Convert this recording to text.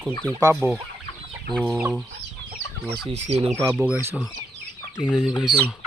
Kunting pabo. Oh, mga sisiw ng pabo guys oh. Tingnan nyo guys oh.